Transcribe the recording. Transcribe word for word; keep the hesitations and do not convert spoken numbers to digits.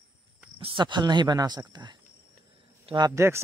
सफल नहीं बना सकता है। तो आप देख।